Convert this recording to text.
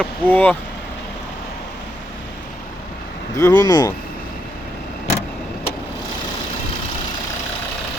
По двигуну.